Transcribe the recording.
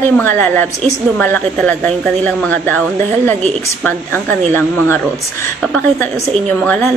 Mga lalabs is lumalaki talaga yung kanilang mga dahon dahil nag expand ang kanilang mga roots. Papakita ko sa inyo mga lalabs.